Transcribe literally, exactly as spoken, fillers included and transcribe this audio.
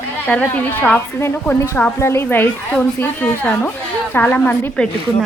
తర్వాత ఇవి షాప్స్, నేను కొన్ని షాప్లలో ఈ వైట్ స్టోన్స్ చూశాను, చాలామంది పెట్టుకున్నారు.